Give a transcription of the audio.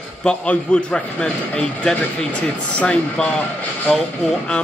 But I would recommend a dedicated soundbar or amp.